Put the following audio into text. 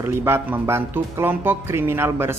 Terlibat membantu kelompok kriminal.